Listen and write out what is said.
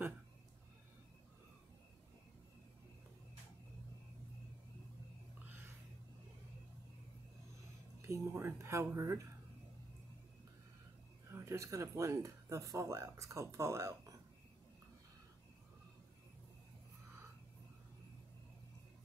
Be more empowered. I'm just going to blend the fallout. It's called fallout.